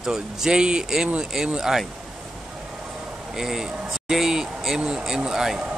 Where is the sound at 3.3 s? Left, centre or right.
Centre.